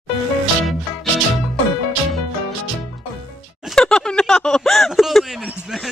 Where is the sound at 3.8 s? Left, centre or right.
Centre.